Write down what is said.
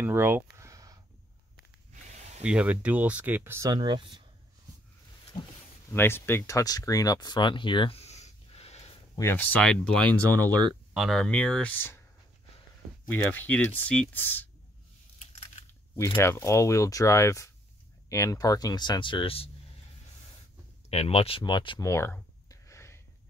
Row. We have a Dualscape sunroof. Nice big touchscreen up front here. We have side blind zone alert on our mirrors. We have heated seats. We have all-wheel drive and parking sensors, and much, much more.